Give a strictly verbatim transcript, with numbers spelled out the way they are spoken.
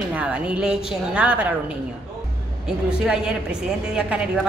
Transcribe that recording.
Ni nada, ni leche, ni nada para los niños. Inclusive ayer el presidente Díaz-Canel iba a